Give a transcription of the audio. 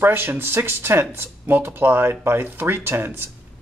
Expression 6 tenths multiplied by 3 tenths.